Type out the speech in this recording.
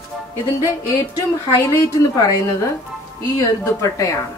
ഇതിന്റെ ഏറ്റവും ഹൈലൈറ്റ് എന്ന് പറയുന്നത് ഈ ഒരു ദുപ്പട്ടയാണ്.